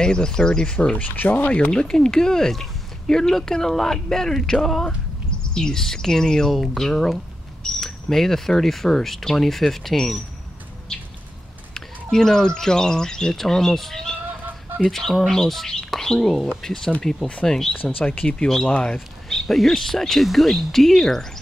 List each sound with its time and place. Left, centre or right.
0.0 s speech: centre
0.9 s speech: left
1.7 s speech: centre
11.7 s speech: centre
18.7 s speech: left
18.9 s speech: centre